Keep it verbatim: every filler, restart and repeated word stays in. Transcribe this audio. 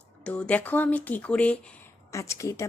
তো দেখো আমি কি করে আজকে এটা।